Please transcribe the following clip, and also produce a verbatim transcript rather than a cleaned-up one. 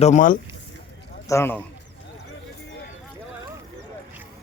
માલ ધાણો.